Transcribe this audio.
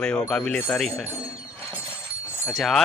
रहे हो, काबिल तारीफ़ है। अच्छा।